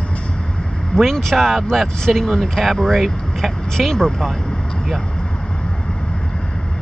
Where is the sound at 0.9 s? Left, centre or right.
Left.